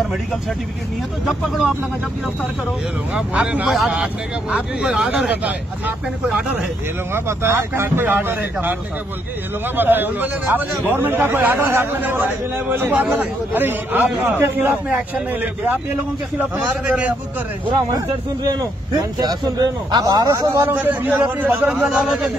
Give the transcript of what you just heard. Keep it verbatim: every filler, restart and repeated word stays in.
Medical certificate नहीं है तो जब पकड़ो आप लोग, जब गिरफ्तार करो। ये लोग बोले ना, आपको कोई काटने के बोल के ये आपको कोई आर्डर है क्या? अच्छा, आपका ने कोई आर्डर है? ये लोग पता है। आपका ने कोई आर्डर है क्या? काटने के बोल के ये लोग पता है। आप गवर्नमेंट का कोई आर्डर है? आपने बोला? अरे आप उनके खिलाफ में एक्शन नहीं लेते, आप ये लोगों के खिलाफ में एक्शन ले रहे हैं। पूरा वन साइड सुन रहे हो, वन साइड सुन रहे हो। आप R S S वालों के, बीजेपी, बजरंग दल वालों के।